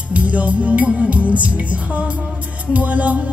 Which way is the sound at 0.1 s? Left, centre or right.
Right.